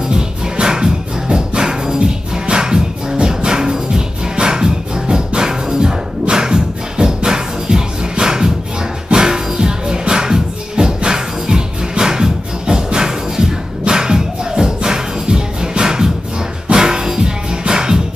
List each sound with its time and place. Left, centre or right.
0.1 s music: centre